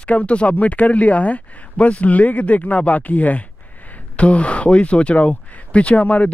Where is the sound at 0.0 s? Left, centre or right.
Left.